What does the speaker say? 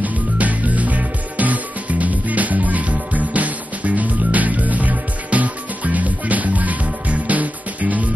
(no speech)